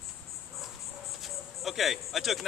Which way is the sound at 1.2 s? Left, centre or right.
Centre.